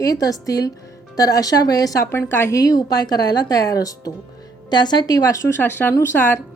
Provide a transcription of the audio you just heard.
येत असतील तर अशा वेळेस आपण काहीही उपाय करायला तयार असतो. त्यासाठी वास्तुशास्त्रानुसार.